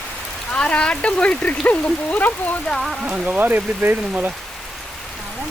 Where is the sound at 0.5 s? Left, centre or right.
Centre.